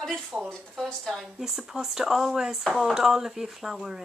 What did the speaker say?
I did fold it the first time. You're supposed to always fold all of your flour.